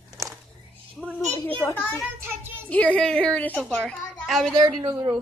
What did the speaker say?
Let me move it here so I can see. Here it is so far. Abby, they already know the rules.